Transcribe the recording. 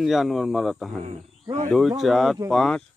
जानवर मरत हैं, 2, 4, 5।